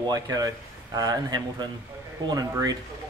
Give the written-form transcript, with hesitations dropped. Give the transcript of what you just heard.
Waikato, in Hamilton, born and bred.